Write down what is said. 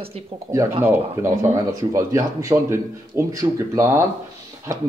Das Liprochrom Ja, genau, es war reiner Zufall. Die hatten schon den Umzug geplant, hatten